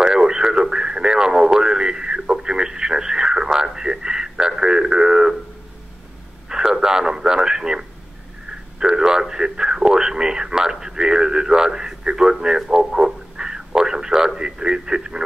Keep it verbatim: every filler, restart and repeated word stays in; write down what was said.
Pa evo, sve dok nemamo oboljelih, optimistične su informacije. Dakle, e, sa danom današnjim, to je dvadeset osmi mart dvije hiljade dvadesete. godine, oko osam sati i trideset minuta.